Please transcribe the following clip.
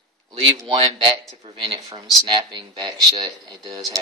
Leave one back to prevent it from snapping back shut. It does have